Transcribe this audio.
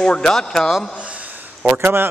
Ford.com or come out.